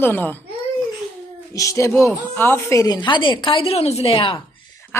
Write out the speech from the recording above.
Onu. İşte bu. Aferin. Hadi kaydır onu Züleyha.